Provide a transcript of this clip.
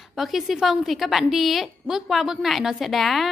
Và khi siphon thì các bạn đi ấy, bước qua bước lại nó sẽ đá.